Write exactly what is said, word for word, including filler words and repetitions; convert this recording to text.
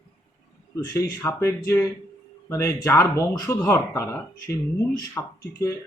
তো সেই সাপের যে মানে যার বংশধর তারা, সেই মূল সাপটিকে।